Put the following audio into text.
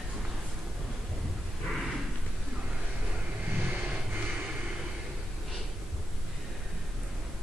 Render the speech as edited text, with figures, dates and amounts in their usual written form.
(no speech)